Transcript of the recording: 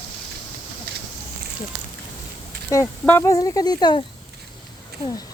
Eh, Baba, halika dito.